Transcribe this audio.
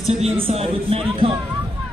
To the inside with Maddie Cook.